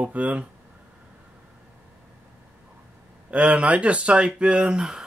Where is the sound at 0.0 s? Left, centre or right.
Right.